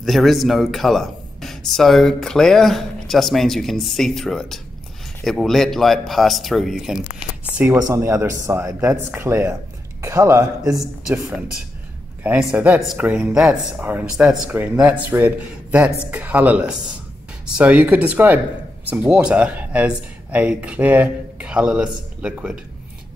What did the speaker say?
There is no color. So clear just means you can see through it. It will let light pass through. You can see what's on the other side. That's clear. Color is different. Okay, so that's green, that's orange, that's green, that's red, that's colorless. So you could describe some water as a clear, colorless liquid.